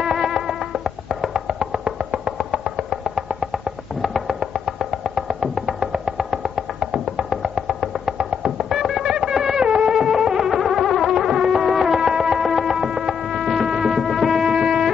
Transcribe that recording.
(no speech)